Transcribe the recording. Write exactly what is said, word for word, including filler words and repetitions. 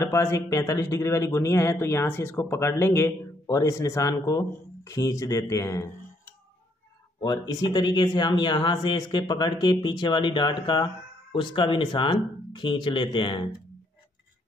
हमारे पास एक पैंतालीस डिग्री वाली गुनिया है, तो यहाँ से इसको पकड़ लेंगे और इस निशान को खींच देते हैं। और इसी तरीके से हम यहाँ से इसके पकड़ के पीछे वाली डाट का उसका भी निशान खींच लेते हैं।